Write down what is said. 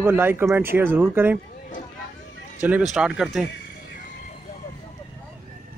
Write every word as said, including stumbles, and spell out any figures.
को like, comment, share ज़रूर करें। चलिए फिर स्टार्ट करते हैं।